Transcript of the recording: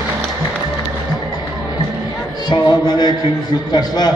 Салам алейкум, журтдашлар.